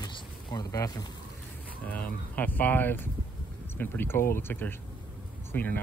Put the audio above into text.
Just going to the bathroom. High five. It's been pretty cold. Looks like they're cleaning out.